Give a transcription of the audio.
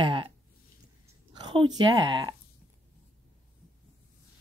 Who's that?